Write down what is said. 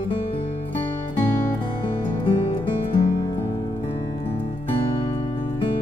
(no speech)